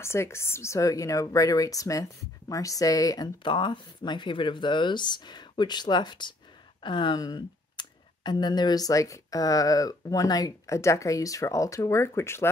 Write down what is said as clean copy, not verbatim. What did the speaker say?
Classics, so, you know, Rider-Waite-Smith, Marseille, and Thoth, my favorite of those, which left. And then there was like a deck I used for altar work, which left.